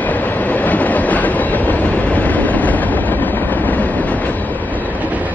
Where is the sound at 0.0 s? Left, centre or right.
Left.